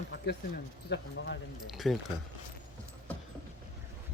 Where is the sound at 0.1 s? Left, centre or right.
Left.